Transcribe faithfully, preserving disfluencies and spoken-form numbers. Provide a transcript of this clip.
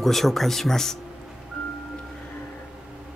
ご紹介します。